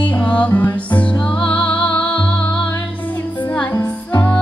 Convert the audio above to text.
All our stars inside a song.